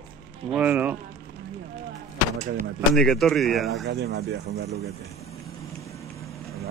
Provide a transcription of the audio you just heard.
Bueno, Handik etorri dira. A la calle Matías, joan behar lukete.